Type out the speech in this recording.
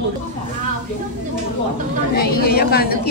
네, 이게 약간 느낌.